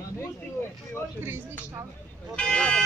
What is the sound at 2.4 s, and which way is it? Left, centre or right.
Speech, centre.